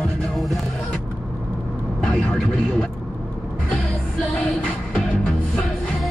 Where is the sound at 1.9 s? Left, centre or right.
Centre.